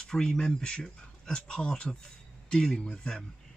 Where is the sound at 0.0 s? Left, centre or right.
Centre.